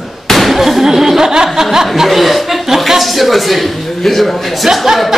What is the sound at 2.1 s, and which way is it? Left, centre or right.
A man's voice, centre.